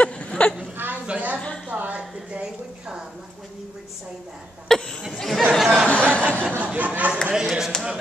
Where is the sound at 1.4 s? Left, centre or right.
Left.